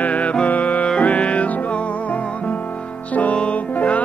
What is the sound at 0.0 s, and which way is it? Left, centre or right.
Music, left.